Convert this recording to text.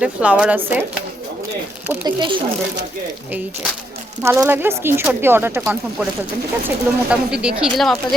Flower আছে, প্রত্যেকটাই সুন্দর। এই যে ভালো লাগলে স্ক্রিনশট দিয়ে অর্ডারটা কনফার্ম করে ফেলবেন, ঠিক আছে? এগুলো মোটামুটি দেখিয়ে দিলাম আপনাদের।